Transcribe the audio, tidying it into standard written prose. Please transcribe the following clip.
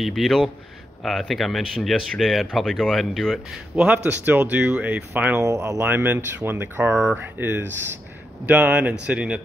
Beetle. I think I mentioned yesterday I'd probably go ahead and do it. We'll have to still do a final alignment when the car is done and sitting at